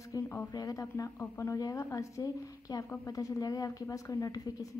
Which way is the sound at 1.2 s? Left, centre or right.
Left.